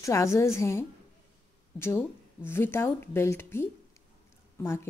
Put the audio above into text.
Trousers हैं जो without belt भी मार्केट।